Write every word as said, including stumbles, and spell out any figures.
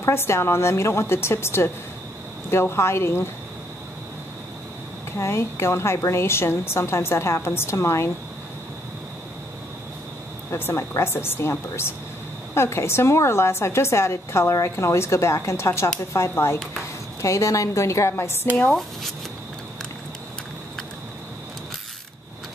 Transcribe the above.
Press down on them. You don't want the tips to go hiding. Okay, go in hibernation. Sometimes that happens to mine. I have some aggressive stampers. Okay, so more or less, I've just added color. I can always go back and touch up if I'd like. Okay, then I'm going to grab my snail.